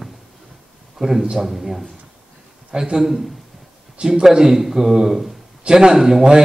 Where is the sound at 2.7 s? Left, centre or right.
Right.